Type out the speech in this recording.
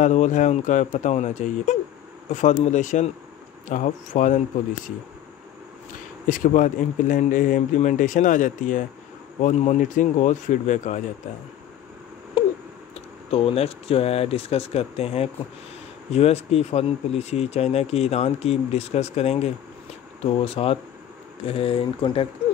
Role है उनका पता होना चाहिए। Formulation of foreign policy, इसके बाद इम्प्लीमेंटेशन आ जाती है और मॉनिटरिंग और फीडबैक आ जाता है। तो नेक्स्ट जो है डिस्कस करते हैं यूएस की फॉरेन पॉलिसी, चाइना की, ईरान की डिस्कस करेंगे। तो साथ इन कॉन्टेक्ट।